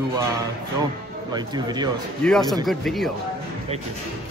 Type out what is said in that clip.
Film, like do videos. You have some good video. Thank you.